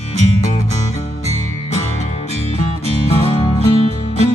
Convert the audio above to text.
(no speech)